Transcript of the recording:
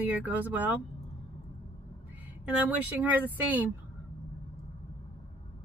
Year goes well. And I'm wishing her the same.